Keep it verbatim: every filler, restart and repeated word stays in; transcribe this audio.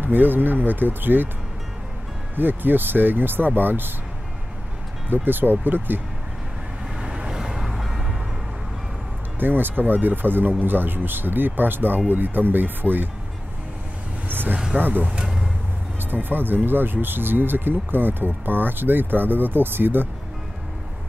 Mesmo, né? Não vai ter outro jeito. E aqui eu seguem os trabalhos do pessoal por aqui. Tem uma escavadeira fazendo alguns ajustes ali. Parte da rua ali também foi cercada, ó. Estão fazendo os ajustezinhos aqui no canto, ó. Parte da entrada da torcida.